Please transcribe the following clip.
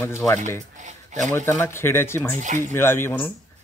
वाढले, त्यामुळे त्यांना खेड्याची माहिती मिळावी म्हणून.